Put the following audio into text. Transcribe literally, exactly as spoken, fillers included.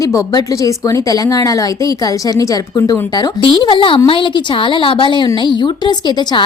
బొబ్బట్లు చేసుకొని తెలంగాణలో అయితే ఈ కల్చర్ ని జరుపుకుంటూ ఉంటారు. దీని వల్ల అమ్మాయిలకి చాలా లాభాలే ఉన్నాయి. యూట్రస్ కి అయితే చాలా.